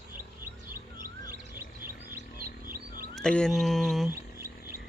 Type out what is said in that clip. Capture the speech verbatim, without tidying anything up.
ตื่น